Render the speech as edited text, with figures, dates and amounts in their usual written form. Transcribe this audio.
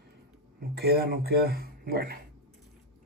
No queda, no queda. Bueno.